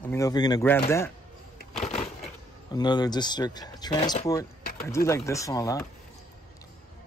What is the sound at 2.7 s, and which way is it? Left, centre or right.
Speech, centre.